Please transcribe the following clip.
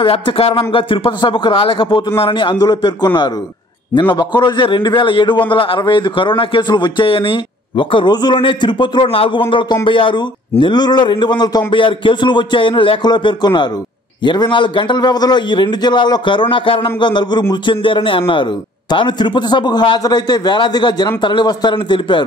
వ్యాప్తి కారణంగా తిరుపతి సభకు రాలేకపోతున్నానని అందులో పేర్కొన్నారు. నిన్న ఒక్కరోజే 2765 కరోనా కేసులు వచ్చాయని, ఒక్క రోజులోనే తిరుపతిలో 496, నెల్లూరులో 296 కేసులు వచ్చాయని లేఖలో పేర్కొన్నారు. 24 గంటల వ్యవధిలో ఈ రెండు జిల్లాల్లో కరోనా కారణంగా నలుగురు మృతి చెందారని అన్నారు. తాను తిరుపతి సభకు హాజరైతే వేలాదిగా జనం తరలివస్తారని తెలిపారు.